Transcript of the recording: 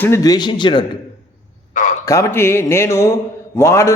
ద్వేషించినట్టు. కాబట్టి నేను వాడు.